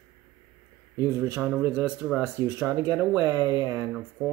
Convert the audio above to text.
He was trying to resist arrest. He was trying to get away, and of course.